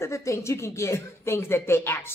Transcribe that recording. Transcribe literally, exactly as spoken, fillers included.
Other things you can get things that they actually